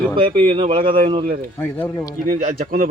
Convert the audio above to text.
Pipe ಏನೋ ಒಳಗದ ಏನೋ ರೀ. ಹಾಂ, ಇದಾವ್ರಲ್ಲ. ಇನ್ನೇನು ಜಕ್ಕೊಂದ.